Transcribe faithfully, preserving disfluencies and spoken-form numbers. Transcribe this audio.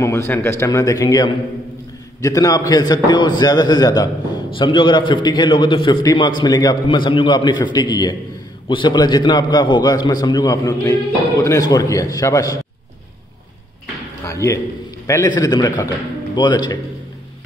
मोहम्मद हुसैन का स्टेमिना देखेंगे हम। जितना आप खेल सकते हो ज़्यादा से ज़्यादा, समझो अगर आप फिफ्टी खेलोगे तो फिफ्टी मार्क्स मिलेंगे आपको। मैं समझूंगा आपने फिफ्टी की है, उससे पहले जितना आपका होगा मैं समझूंगा आपने उतने उतने स्कोर किया है। शाबाश। हाँ, ये पहले से रिदम रखा कर, बहुत अच्छे।